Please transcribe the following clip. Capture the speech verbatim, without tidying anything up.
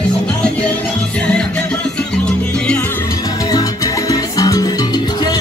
Ay, yo no sé qué pasa con ella.